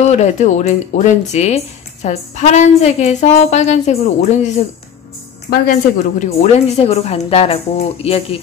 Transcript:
Red, orange. 자, 파란색에서 빨간색으로, 오렌지색, 빨간색으로 그리고 오렌지색으로 간다라고 이야기.